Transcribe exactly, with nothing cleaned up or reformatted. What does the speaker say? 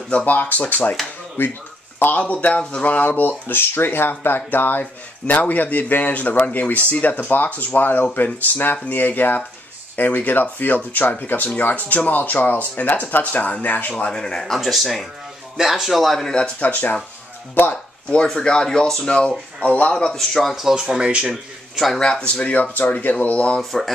The box looks like. We audible down to the run audible, the straight halfback dive. Now we have the advantage in the run game. We see that the box is wide open, snap in the A-gap, and we get upfield to try and pick up some yards. Jamaal Charles, and that's a touchdown on National Live Internet. I'm just saying. National Live Internet, that's a touchdown. But, Warrior for God, you also know a lot about the strong close formation. Try and wrap this video up. It's already getting a little long for